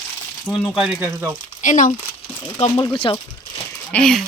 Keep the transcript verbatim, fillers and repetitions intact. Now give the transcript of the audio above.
তুমি নৌকায় রেখে এসে যাও। এ নাও, কম্বল গুছাও।